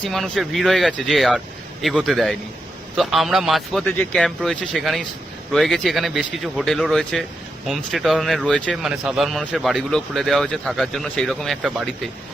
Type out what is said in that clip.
মানুষের ভিড় হয়ে গেছে যে আর এগোতে দেয়নি। তো আমরা মাঝপথে যে ক্যাম্প রয়েছে সেখানেই রয়ে গেছি। এখানে বেশ কিছু হোটেলও রয়েছে, হোমস্টে ধরনের রয়েছে, মানে সাধারণ মানুষের বাড়িগুলো খুলে দেওয়া হয়েছে থাকার জন্য। সেই রকমই একটা বাড়িতে।